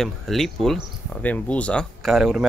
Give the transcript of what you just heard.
Lipul, avem buza care urmează.